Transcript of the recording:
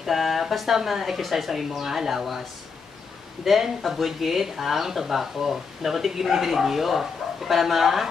Ka, basta ma-exercise ang imo nga lawas. Then, avoid gid ang tobacco. Dapat di gid manigarilyo. Kay para